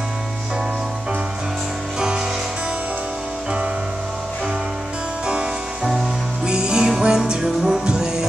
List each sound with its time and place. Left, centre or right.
2.0 s music: centre
6.4 s music: centre